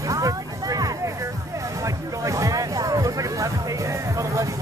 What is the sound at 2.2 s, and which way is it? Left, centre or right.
Music, right.